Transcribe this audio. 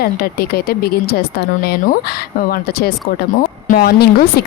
10:30కి అయితే బిగిన్ చేస్తాను నేను వంట చేసుకోవటము. మార్నింగ్ 6.